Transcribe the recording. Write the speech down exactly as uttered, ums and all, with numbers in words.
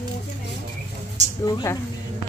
ดูค่ะ